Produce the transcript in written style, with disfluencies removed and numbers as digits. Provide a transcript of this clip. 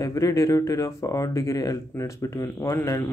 Every derivative of odd degree alternates between 1 and